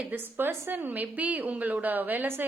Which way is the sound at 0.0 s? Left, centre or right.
Right.